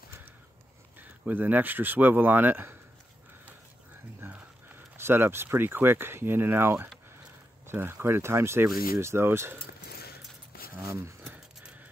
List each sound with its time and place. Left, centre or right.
1.2 s speech: right
4.2 s speech: right
10.7 s a sound: right